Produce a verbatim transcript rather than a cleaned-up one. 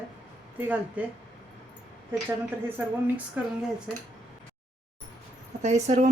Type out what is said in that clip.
ते घालते. त्याच्यानंतर हे सर्व मिक्स करून घ्यायचं आहे. आता हे सर्व.